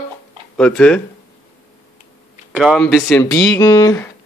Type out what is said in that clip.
Warte. Komm, ein bisschen biegen.